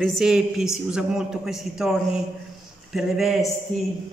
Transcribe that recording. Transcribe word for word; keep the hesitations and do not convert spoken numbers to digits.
Presepi, si usa molto questi toni per le vesti.